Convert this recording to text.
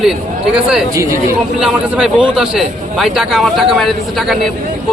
ঠিক আছে? জি। কমপ্লেন আমার কাছে ভাই বহুত আসে, ভাই টাকা আমার টাকা মেরে দিচ্ছে, টাকা নিয়ে।